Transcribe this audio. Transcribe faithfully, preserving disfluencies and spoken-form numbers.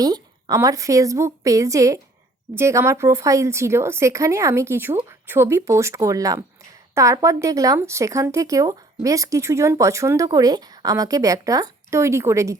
আমার ফেসবুক পেজে যে আমার প্রোফাইল ছিল, সেখানে আমি কিছু ছবি পোস্ট করলাম। তারপর দেখলাম সেখান থেকেও বেশ কিছুজন পছন্দ করে আমাকে ব্যাগটা তৈরি করে দিতে।